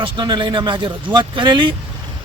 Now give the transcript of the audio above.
પ્રશ્નને લઈને અમે આજે રજૂઆત કરેલી.